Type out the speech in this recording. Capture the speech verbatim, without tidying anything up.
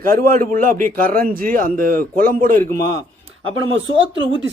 கருவாடு புள்ள அப்படியே கரைஞ்சு அந்த குழம்போட இருக்குமா. அப்போ நம்ம சோத்துல ஊற்றி.